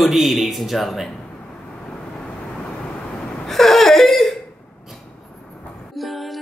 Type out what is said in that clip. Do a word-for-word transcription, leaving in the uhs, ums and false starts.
D, ladies and gentlemen. Hey!